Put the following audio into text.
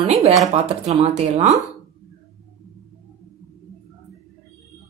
வேறு பாத்திரத்தில் மாற்றிடலாம்.